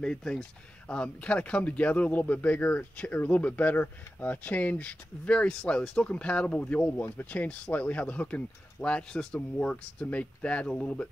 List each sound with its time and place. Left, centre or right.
0.0 s speech: centre